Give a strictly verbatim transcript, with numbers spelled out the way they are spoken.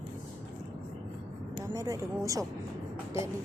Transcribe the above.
รอแม่ด้วยเดี๋ยวงูฉก เดินดี